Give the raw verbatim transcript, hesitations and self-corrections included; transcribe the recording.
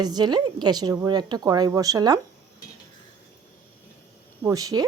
Gas জেলে গ্যাসের ওপরে একটা কড়াই বসালাম, বসিয়ে।